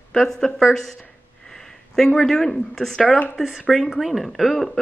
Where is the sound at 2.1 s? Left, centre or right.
Centre.